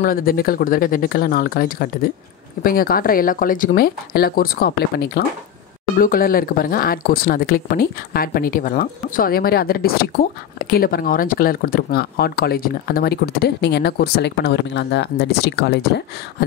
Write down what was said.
வந்து திண்டுக்கல் கொடுத்துருக்கேன். திண்டுக்கல்ல 4 காலேஜ் காட்டுது. இப்போ இங்கே காட்டுற எல்லா காலேஜுக்குமே எல்லா கோர்ஸுக்கும் அப்ளை பண்ணிக்கலாம். ப்ளூ கலரில் இருக்குது பாருங்கள், ஆட் கோர்ஸ்னு அதை கிளிக் பண்ணி ஆட் பண்ணிகிட்டே வரலாம். ஸோ அதே மாதிரி அதர் டிஸ்ட்ரிக்கும் கீழே பாருங்கள் ஆரஞ்சு கலர் கொடுத்துருப்பாங்க ஆட் காலேஜ்னு. அந்த மாதிரி கொடுத்துட்டு நீங்கள் என்ன கோர்ஸ் செலக்ட் பண்ண வருவீங்களா அந்த டிஸ்ட்ரிக்ட் காலேஜில்.